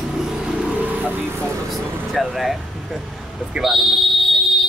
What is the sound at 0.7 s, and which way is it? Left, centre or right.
Vehicle, right.